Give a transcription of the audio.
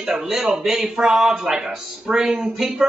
The little bitty frogs like a spring peeper.